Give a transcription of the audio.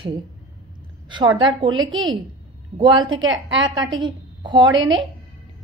সর্দার করলে কি, গোয়াল থেকে এক আঁটি খড় এনে।